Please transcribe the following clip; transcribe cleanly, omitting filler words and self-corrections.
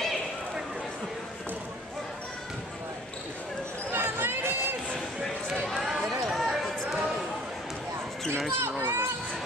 Literally, it's really, yeah. It's 2 nights in a row of this.